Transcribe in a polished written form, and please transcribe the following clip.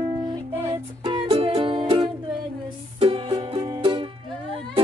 It's ended when you say goodbye.